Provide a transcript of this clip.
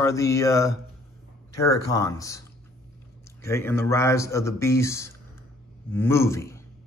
Are the Terrorcons, okay, in the Rise of the Beasts movie.